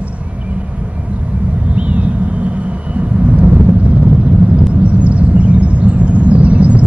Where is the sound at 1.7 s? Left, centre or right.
Right.